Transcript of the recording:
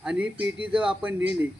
आणि ही पेटी जर आपण नेली.